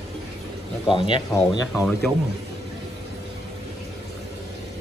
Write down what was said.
Nó còn nhát hồ nó trốn rồi.